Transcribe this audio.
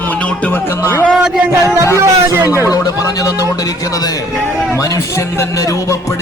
മുന്നോട്ട് വെക്കുന്ന അഭിവാദ്യങ്ങൾ, അഭിവാദ്യങ്ങൾ. നമ്മളോട് പറഞ്ഞു തന്നുകൊണ്ടിരിക്കുന്നത് മനുഷ്യൻ തന്നെ രൂപപ്പെടുത്തി.